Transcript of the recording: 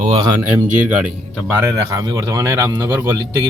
ও এখন এমজির গাড়ি, এটা বারে রাখা। আমি বর্তমানে রামনগর গলির থেকে।